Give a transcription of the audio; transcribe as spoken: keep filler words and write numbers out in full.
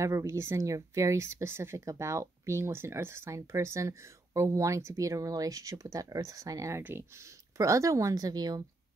Reason, you're very specific about being with an earth sign person or wanting to be in a relationship with that earth sign energy. For other ones of you,